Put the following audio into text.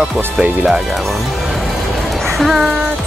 A cosplay világában? Hát.